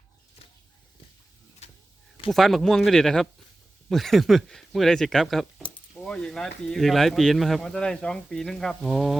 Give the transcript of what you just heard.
ผู้ฟานหมักม่วงก็เด็ดนะครับ เมื่อใดสิกลับครับ โอ้ยอีกหลายปี อีกหลายปีนะครับ มันจะได้2 ปีนึงครับ อ๋อ